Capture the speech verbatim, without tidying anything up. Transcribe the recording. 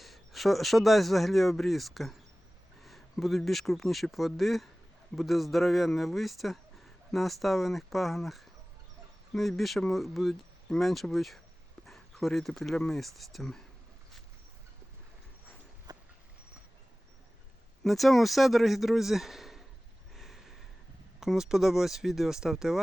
Що, що дасть взагалі обрізка? Будуть більш крупніші плоди, буде здоровенне листя на оставлених пагонах. Ну і більше будуть, і менше будуть хворіти плямистостями. На цьому все, дорогі друзі. Кому сподобалось відео, ставте лайк.